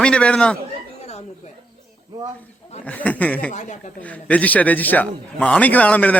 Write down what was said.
മാമിന്റെ പേരെന്നാ? രജിഷ. രജിഷ. മാമിക്ക് നാണം വരുന്ന.